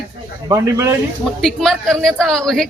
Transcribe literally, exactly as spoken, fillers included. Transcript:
भांडी मिळाली. मग टिकमार्क करण्याचा हे.